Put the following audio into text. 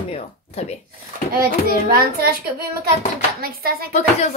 Tabii. Evet, ben tıraş köpüğümü kattım. Katmak istersen Bakacağız.